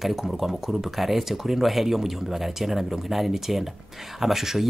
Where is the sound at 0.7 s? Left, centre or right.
Centre.